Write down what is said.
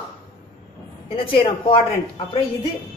என்ன செய்யறோம்? குவாட்ரண்ட். அப்புறம் இது.